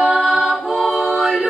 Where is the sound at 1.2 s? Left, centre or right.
Centre.